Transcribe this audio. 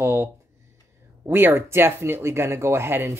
We are definitely going to go ahead and